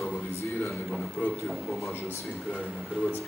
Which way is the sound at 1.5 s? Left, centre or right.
Centre.